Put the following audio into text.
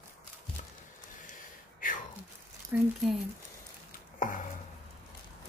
그러니까.